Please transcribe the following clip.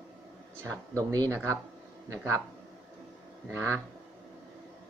ฉัตรตรงนี้นะครับ นะ